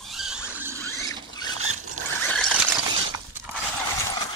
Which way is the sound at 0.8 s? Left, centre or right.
Centre.